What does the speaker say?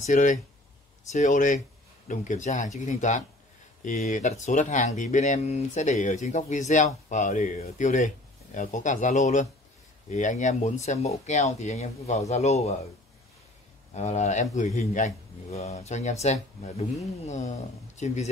COD, đồng kiểm tra hàng trước khi thanh toán. Thì đặt số đặt hàng thì bên em sẽ để ở trên góc video và để ở tiêu đề, có cả Zalo luôn. Thì anh em muốn xem mẫu keo thì anh em cứ vào Zalo và là em gửi hình ảnh cho anh em xem là đúng trên video.